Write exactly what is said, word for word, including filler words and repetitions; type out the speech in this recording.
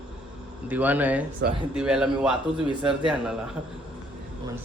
दिवा नाही, सॉरी, दिव्याला मी वातूच विसरते आणायला.